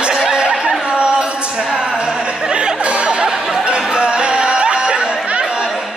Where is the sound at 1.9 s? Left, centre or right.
Right.